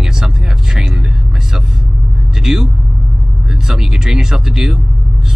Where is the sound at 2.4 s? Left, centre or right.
Centre.